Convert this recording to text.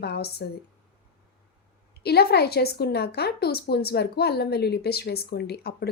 బాగా వస్తుంది. ఇలా ఫ్రై చేసుకున్నాక 2 స్పూన్స్ వరకు అల్లం వెల్లుల్లి పేస్ట్ వేసుకోండి. అప్పుడు.